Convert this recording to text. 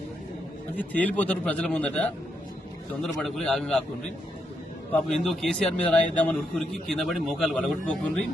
అందుకే తేలిపోతారు ప్రజల ముందట. తొందరపడకుని, ఆగం కాకుండ్రి. పాపం ఎందుకు కేసీఆర్ మీద రాయిద్దామని ఉరుకురికి కింద పడి మోకాలు వలగొట్టుకోకుండ్రి.